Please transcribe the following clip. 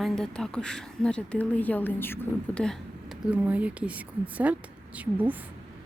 Де також нарядили ялиночкою. Буде, так думаю, якийсь концерт чи був.